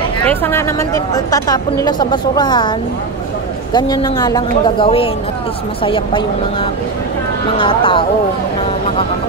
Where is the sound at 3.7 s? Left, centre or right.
Centre.